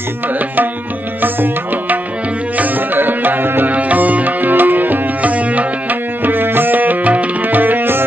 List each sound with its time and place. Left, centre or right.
1.2 s music: right
3.7 s music: right